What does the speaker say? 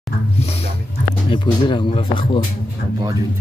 Allez, posé là, on va faire quoi? On va boire du thé.